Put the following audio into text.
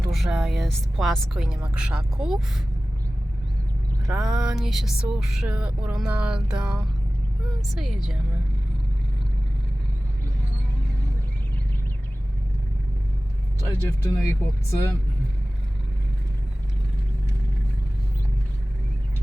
Że jest płasko i nie ma krzaków. Pranie się suszy u Ronalda. No i sobie jedziemy. Cześć dziewczyny i chłopcy.